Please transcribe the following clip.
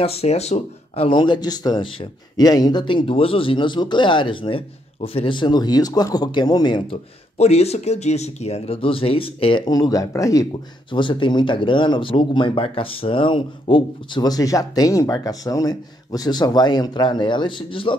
Acesso a longa distância. E ainda tem duas usinas nucleares, né? Oferecendo risco a qualquer momento. Por isso que eu disse que Angra dos Reis é um lugar para rico. Se você tem muita grana, você aluga uma embarcação, ou se você já tem embarcação, né? Você só vai entrar nela e se deslocar.